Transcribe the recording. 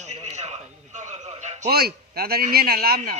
ওই তাড়াতাড়ি নিয়ে না, লাভ না।